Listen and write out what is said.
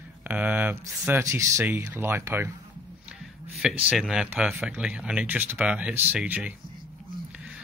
30C LiPo fits in there perfectly, and it just about hits CG.